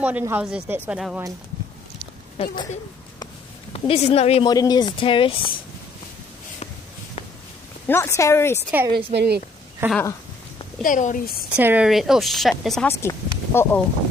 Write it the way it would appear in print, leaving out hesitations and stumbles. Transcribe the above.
Modern houses, that's what I want. Look. This is not really modern, this is a terrace. Not terrorist, terrorist, by the way. Terrorist. Terrorist. Oh shit, there's a husky. Uh oh.